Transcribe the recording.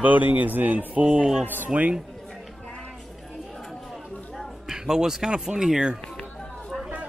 Voting is in full swing. But what's kind of funny here,